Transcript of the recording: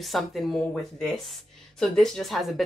Something more with this. So this just has a bit.